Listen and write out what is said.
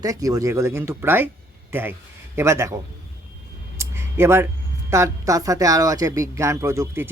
কী বোঝো, এগুলো কিন্তু প্রায় দেয়। এবার দেখো, এবার তার সাথে আরও আছে বিজ্ঞান, প্রযুক্তি।